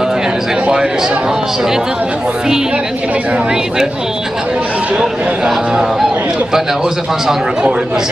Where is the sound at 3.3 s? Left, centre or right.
Right.